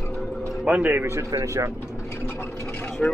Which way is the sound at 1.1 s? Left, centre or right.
Right.